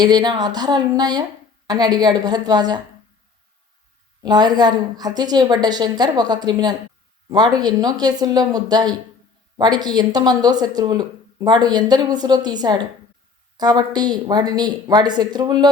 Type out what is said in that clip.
ఏదైనా ఆధారాలున్నాయా అని అడిగాడు భరద్వాజ. లాయర్ గారు, హత్య చేయబడ్డ శంకర్ ఒక క్రిమినల్. వాడు ఎన్నో కేసుల్లో ముద్దాయి. వాడికి ఎంతమందో శత్రువులు. వాడు ఎందరి ఉసురో తీశాడు. కాబట్టి వాడిని వాడి శత్రువుల్లో